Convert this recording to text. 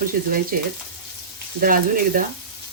शिजवायचे आहेत. तर अजून एकदा.